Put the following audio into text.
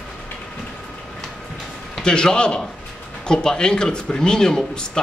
Težava, ko pa enkrat spreminjamo ustavo,